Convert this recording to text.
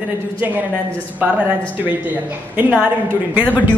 ഇതിന്റെ രുചി എങ്ങനെയുണ്ടായിരുന്നു ജസ്റ്റ് പറഞ്ഞുതരാൻ ജസ്റ്റ് വെയിറ്റ് ചെയ്യാം. ഇനി 4 മിനിറ്റ് കൂടി ഉണ്ട്. ഇതിപ്പോൾ.